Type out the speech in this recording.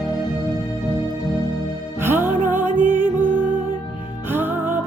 하나님을.